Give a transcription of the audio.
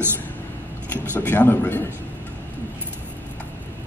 It's a piano, really.